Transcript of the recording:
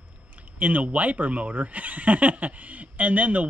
In the wiper motor, and then the